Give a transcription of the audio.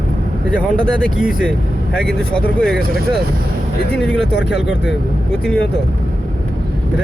এই যে হন্ডা দেওয়াতে কি হয়েছে, হ্যাঁ কিন্তু সতর্ক হয়ে গেছে, দেখছো? এই জিনিসগুলো তোর খেয়াল করতে হবে প্রতিনিয়ত।